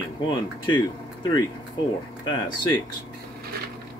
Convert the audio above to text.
1, 2, 3, 4, 5, 6.